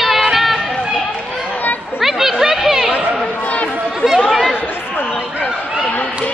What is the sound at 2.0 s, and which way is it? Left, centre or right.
Chatter, centre.